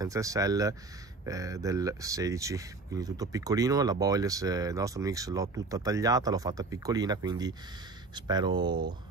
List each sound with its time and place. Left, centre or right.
0.0 s speech: centre